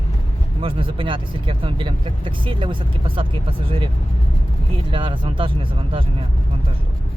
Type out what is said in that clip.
Можна зупинятися тільки автомобілем таксі для висадки, посадки пасажирів і для розвантаження, завантаження вантажу.